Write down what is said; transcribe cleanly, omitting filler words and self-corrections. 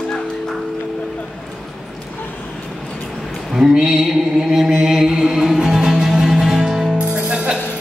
Mi, mi, mi, mi, mi.